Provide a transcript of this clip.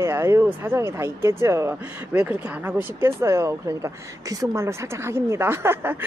아유, 사정이 다 있겠죠. 왜 그렇게 안 하고 싶겠어요. 그러니까 귓속말로 살짝 하깁니다.